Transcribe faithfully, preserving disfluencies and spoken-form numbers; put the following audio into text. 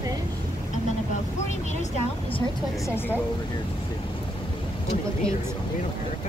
And then about forty meters down is her twin sister. Duplicates.